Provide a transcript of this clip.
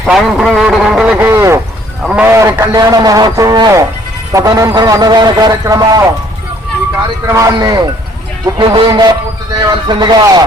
సాయంత్రం 7 గంటలకి అమ్మవారి కళ్యాణ మహోత్సవం, తదనంతరం అన్నదాన కార్యక్రమం. ఈ కార్యక్రమాన్ని దిగ్విజయంగా పూర్తి చేయవలసిందిగా.